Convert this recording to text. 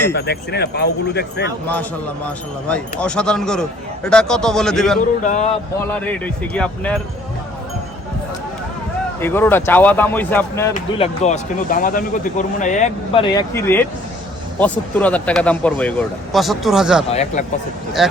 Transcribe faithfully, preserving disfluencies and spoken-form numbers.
দেখছেন না পাওগুলো দেখছেন? মাশাল্লাহ মাশাল্লাহ ভাই, অসাধারণ গরু। এটা কত বলে এই দিবেন? গরুটা বলা রেট হইছে কি আপনার, এই গরুটা চাওয়া দাম হইছে আপনার দুই লাখ দশ, কিন্তু দামাদামি করতে করবো না, একবারে একই রেট পঁচাত্তর হাজার টাকা দাম পড়বো এই গরুটা। পঁচাত্তর হাজার। হ্যাঁ, এক লাখ পঁচাত্তর। এক।